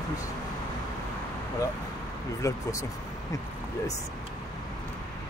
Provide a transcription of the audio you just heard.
Voilà, le voilà le poisson. Yes.